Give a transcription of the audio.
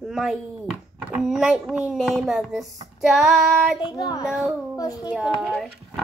My Nightwing name of the stars, we know who we are.